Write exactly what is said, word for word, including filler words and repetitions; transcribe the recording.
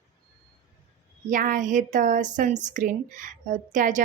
या आहेत सनस्क्रीन. त्या ज्या.